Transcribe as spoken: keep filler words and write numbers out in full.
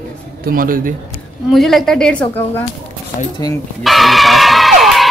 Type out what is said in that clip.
तुम मारो दीदी। मुझे लगता है डेढ़ सौ का होगा। I think ये सही है, पास है।